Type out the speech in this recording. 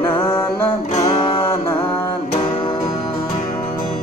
Na na na na na.